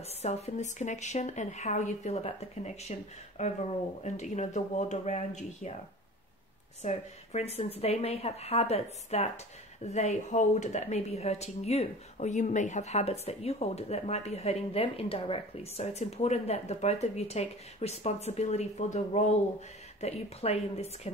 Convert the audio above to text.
Yourself in this connection and how you feel about the connection overall and the world around you here. So, for instance, they may have habits that they hold that may be hurting you, or you may have habits that you hold that might be hurting them indirectly. So it's important that the both of you take responsibility for the role that you play in this connection.